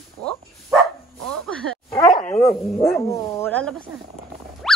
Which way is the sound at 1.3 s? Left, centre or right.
Centre.